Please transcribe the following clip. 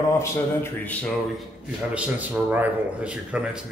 Offset entry, so you have a sense of arrival as you come into